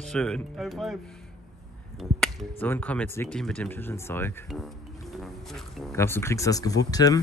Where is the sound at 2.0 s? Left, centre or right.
Centre.